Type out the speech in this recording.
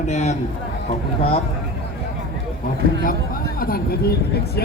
แนนขอบคุณครับ ขอบคุณครับท่านกะทีเป็นเสียง